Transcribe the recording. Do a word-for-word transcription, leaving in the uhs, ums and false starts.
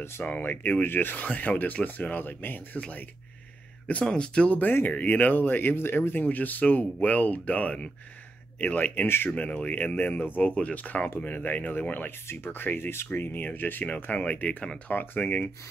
Song, like, it was just like, I would just listen to it and I was like, man, this is like, this song is still a banger, you know? Like, it was, everything was just so well done, it like instrumentally, and then the vocal just complemented that. You know, they weren't like super crazy screamy, it was just, you know, kind of like they kind of talk singing.